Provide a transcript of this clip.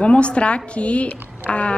Vou mostrar aqui a